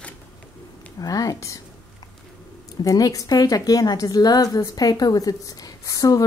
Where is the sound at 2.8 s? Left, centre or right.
Left.